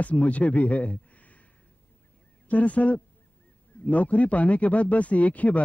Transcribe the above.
मुझे भी है। दरअसल नौकरी पाने के बाद बस एक ही बार।